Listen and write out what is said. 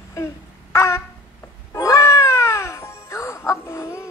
A. Wow.